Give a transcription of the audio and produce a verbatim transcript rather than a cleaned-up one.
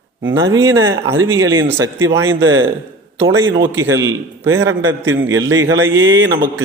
நவீன அறிவியலின் சக்தி வாய்ந்த தொலைநோக்கிகள் பேரண்டத்தின் எல்லைகளையே நமக்கு.